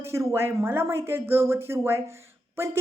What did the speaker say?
हिरवं आहे, मला माहिती आहे गवत हिरवं आहे, पण ते.